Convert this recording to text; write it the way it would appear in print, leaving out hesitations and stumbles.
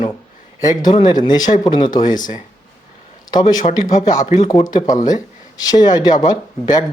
এক ধরনের নেশায় পরিণত হয়েছে। তবে সঠিকভাবে আপিল করতে পারলে সেই আইডি আবার ব্যাক।